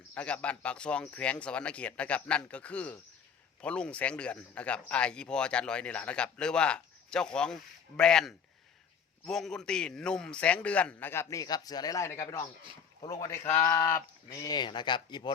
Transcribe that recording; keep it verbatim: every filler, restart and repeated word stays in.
นะครับบ้านปากซองแขวงสะหวันนะเขตนะครับนั่นก็คือ พ่อลุงแสงเดือนนะครับอายอีพออาจารย์ลอยนี่แหละนะครับหรือว่าเจ้าของแบรนด์ วงดนตรีหนุ่มแสงเดือนนะครับนี่ครับเสือไล่ๆนะครับพี่น้องพ่อลุงสวัสดีครับนี่นะครับอีพอ